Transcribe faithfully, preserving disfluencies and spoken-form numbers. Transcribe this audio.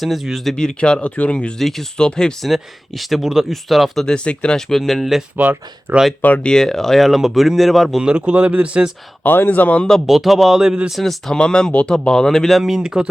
yüzde bir kar atıyorum, yüzde iki stop, hepsini işte burada üst tarafta destek direnç bölümlerinin left bar, right bar diye ayarlama bölümleri var. Bunları kullanabilirsiniz. Aynı zamanda bota bağlayabilirsiniz. Tamamen bota bağlanabilen bir indikatör.